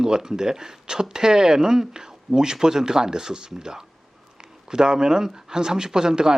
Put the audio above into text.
것 같은데 첫 해에는 50%가 안 됐었습니다. 그 다음에는 한 30%가.